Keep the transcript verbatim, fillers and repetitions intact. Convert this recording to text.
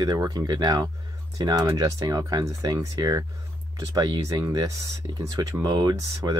They're working good now. See, now I'm adjusting all kinds of things here just by using this. You can switch modes, whether